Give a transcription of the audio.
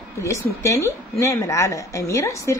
الاسم التاني نعمل على أميرة.